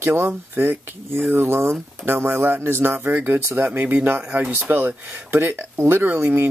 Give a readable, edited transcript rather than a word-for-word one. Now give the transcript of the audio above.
Vinculum. Now my Latin is not very good, so that may be not how you spell it, but it literally means